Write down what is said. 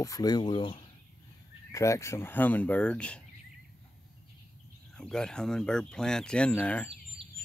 Hopefully we'll track some hummingbirds. I've got hummingbird plants in there.